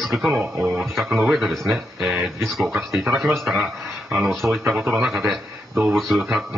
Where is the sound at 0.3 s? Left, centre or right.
Right.